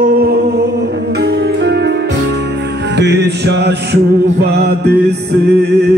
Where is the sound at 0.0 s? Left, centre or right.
Right.